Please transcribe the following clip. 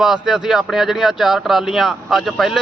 واسطے اسیں اپنیاں جیہڑیاں چار ٹرالیاں اج پہلے۔